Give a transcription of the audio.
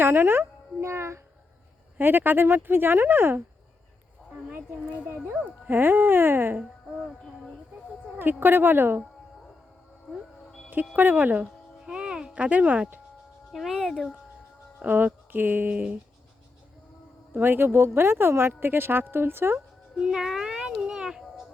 জানো না? না। হ্যাঁ, এটা কাদের মাঠ তুমি জানো না? আমার জামাই দাদু। হ্যাঁ। ও, তাহলে তো কিছু ঠিক করে বলো। ঠিক করে বলো। হ্যাঁ। কাদের মাঠ? জামাই দাদু। ওকে, তোমাকে কেউ বকবে না তো মাঠ থেকে শাক তুলছো? না না।